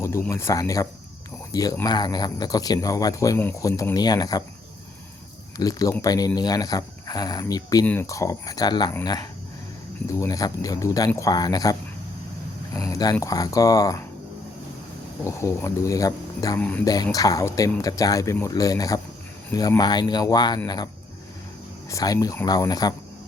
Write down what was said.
ดูมวลสารนะครับ เยอะมากนะครับ แล้วก็เขียนว่าวัดห้วยมงคลตรงนี้นะครับ ลึกลงไปในเนื้อนะครับมีปิ้นขอบมาด้านหลังนะ ดูนะครับ เดี๋ยวดูด้านขวานะครับ ด้านขวาก็ โอ้โห ดูเลยครับดำแดงขาวเต็มกระจายไปหมดเลยนะครับ เนื้อไม้เนื้อว่านนะครับ ซ้ายมือของเรานะครับ